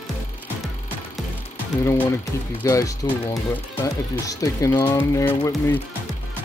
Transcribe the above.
I don't want to keep you guys too long, but if you're sticking on there with me,